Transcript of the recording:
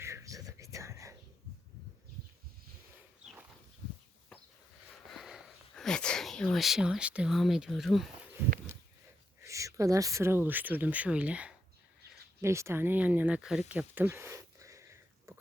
Şurada da bir tane. Evet, yavaş yavaş devam ediyorum. Şu kadar sıra oluşturdum şöyle. 5 tane yan yana karık yaptım. Bu